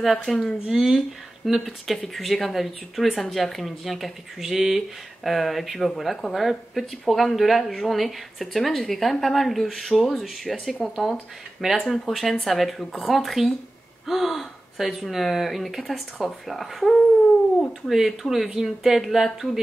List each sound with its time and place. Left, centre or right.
0.0 s speech: centre
0.7 s speech: centre
0.9 s speech: centre